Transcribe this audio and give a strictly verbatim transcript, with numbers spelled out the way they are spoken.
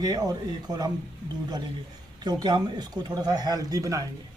और एक और हम दूध डालेंगे, क्योंकि हम इसको थोड़ा सा हेल्दी बनाएंगे।